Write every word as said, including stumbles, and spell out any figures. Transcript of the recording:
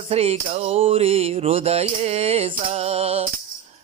Shri Gauri హృదయేశ.